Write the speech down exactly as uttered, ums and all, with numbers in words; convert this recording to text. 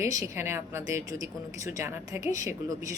সেখানে আপনাদের যদি কোনো কিছু জানার থাকে সেগুলো বিশেষ।